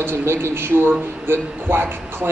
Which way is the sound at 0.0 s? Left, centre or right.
Right.